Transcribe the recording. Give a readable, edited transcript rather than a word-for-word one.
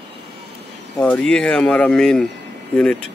और ये है हमारा मेन यूनिट।